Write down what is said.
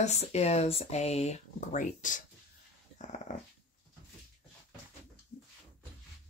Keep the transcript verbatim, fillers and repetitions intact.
This is a great uh,